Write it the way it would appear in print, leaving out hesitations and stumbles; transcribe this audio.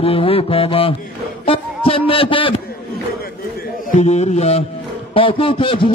Nwoke ọma. Ọtụtụ nnekwu eri ya ọkụkọ ejiri.